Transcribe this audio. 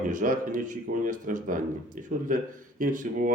Жахи, неочікувані страждання. Якщо для інших буває.